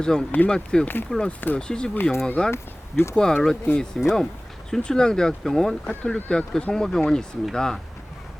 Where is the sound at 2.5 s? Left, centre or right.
Left.